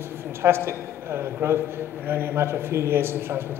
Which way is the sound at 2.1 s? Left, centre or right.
Right.